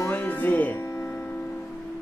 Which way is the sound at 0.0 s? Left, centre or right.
Left.